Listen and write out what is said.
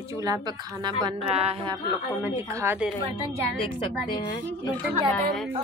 चूल्हा पे खाना बन रहा है, आप लोग को मैं दिखा दे रही हूँ, देख सकते हैं ये चूल्हा है।